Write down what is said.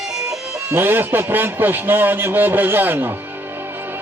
No jest to prędkość no niewyobrażalna.